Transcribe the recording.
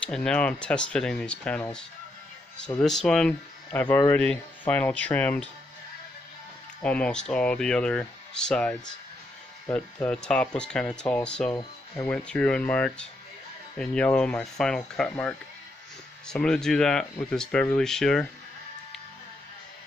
And now I'm test fitting these panels. So this one, I've already final trimmed almost all the other sides, but the top was kind of tall, so I went through and marked in yellow my final cut mark. So I'm going to do that with this Beverly shear.